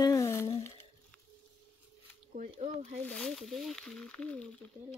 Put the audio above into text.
Ô hay đấy của tôi chỉ thì của tôi.